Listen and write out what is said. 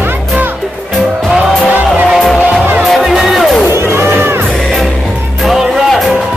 Let me hear you. All right.